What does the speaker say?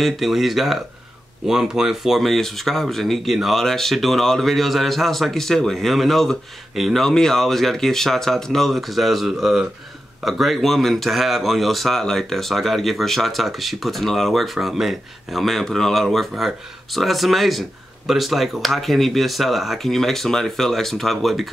Anything when he's got 1.4 million subscribers and he getting all that shit, doing all the videos at his house, like you said, with him and Nova. And you know me, I always got to give shots out to Nova because that's a great woman to have on your side like that. So I got to give her shots out because she puts in a lot of work for her man, and her man put in a lot of work for her. So that's amazing. But it's like, how can he be a sellout? How can you make somebody feel like some type of way because